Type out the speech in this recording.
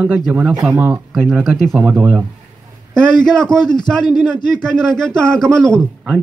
An ka jamana faama, Kaynara ka tɛ faama dɔgɔya. I ga da ko salindi nanti Kaynaranke nta hankama loxono. An